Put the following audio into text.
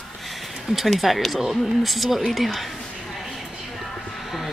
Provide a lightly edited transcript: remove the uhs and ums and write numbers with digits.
I'm 25 years old and this is what we do.